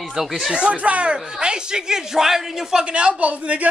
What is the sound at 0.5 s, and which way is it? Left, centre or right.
Speech, right.